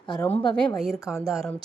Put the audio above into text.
ரொம்பவே வயிறு காந்த ஆரம்பிச்சு.